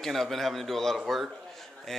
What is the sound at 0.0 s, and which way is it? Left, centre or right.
A man's voice, centre.